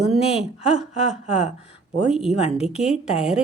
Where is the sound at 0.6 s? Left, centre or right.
Centre.